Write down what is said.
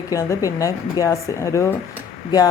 പിന്നെ ഗ്യാസ്.